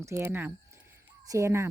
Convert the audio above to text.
แช่น้ำ แช่น้ำ